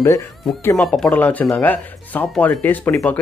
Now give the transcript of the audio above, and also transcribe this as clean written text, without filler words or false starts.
முக்கியமாக பப்படம்லாம் வச்சுருந்தாங்க. சாப்பாடு டேஸ்ட் பண்ணி பார்க்க.